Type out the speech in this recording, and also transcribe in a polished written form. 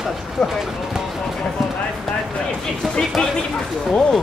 おう。